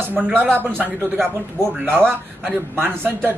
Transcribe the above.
मंडळाला आपण सांगितलं होतं की आपण बोर्ड लावा आणि माणसांच्या.